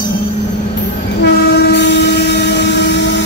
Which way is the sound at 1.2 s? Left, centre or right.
Left.